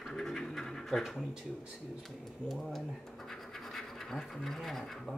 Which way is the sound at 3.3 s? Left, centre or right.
Centre.